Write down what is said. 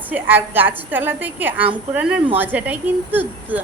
আর গাছতলা থেকে আম কুড়ানোর মজাটাই কিন্তু।